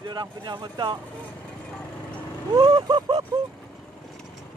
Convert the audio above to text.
Diorang punya motor.